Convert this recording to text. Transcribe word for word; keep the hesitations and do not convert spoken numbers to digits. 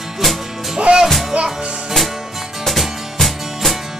Oh, fuck!